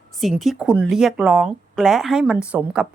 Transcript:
สิ่งที่คุณเรียกร้องและให้มันสมกับ